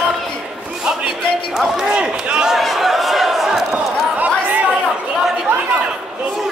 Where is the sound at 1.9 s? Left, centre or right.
Right.